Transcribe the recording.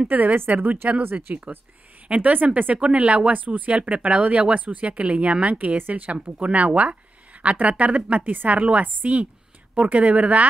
Debe ser duchándose, chicos. Entonces empecé con el agua sucia, el preparado de agua sucia que le llaman, que es el shampoo con agua, a tratar de matizarlo así, porque de verdad.